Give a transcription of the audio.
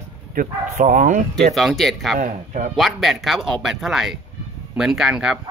จุดสอง .27ครับ ครับ วัดแบตครับออกแบตเท่าไหร่เหมือนกันครับ